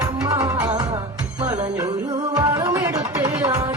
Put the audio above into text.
അമ്മ വളഞ്ഞൊരു വാളുമെടുത്ത്.